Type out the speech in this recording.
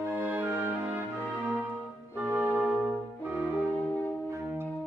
(no speech)